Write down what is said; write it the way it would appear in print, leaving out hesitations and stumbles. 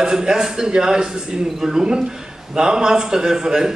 Im ersten Jahr ist es ihnen gelungen, namhafte Referenten